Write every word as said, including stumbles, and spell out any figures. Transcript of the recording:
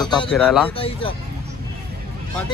फिरायला.